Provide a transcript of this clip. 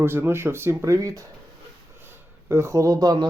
Друзі, ну що, всім привіт. Холода.